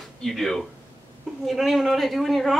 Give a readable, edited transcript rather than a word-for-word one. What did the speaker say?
You do. You don't even know what I do when you're gone.